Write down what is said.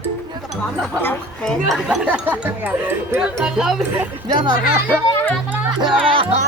เนื้อสัตว์ครับ